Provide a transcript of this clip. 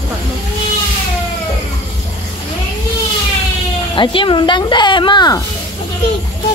Ở chị muốn đăng tê mà.